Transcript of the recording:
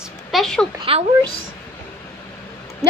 Special powers?